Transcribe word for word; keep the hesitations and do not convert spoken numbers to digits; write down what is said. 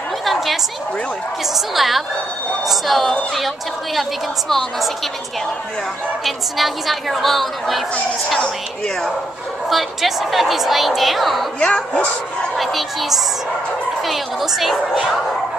I'm guessing. Really? Because it's a lab, so they don't typically have big and small unless they came in together. Yeah. And so now he's out here alone, away from his kennel mate. Yeah. But just the fact he's laying down, Yeah, he's... I think he's feeling a little safer now.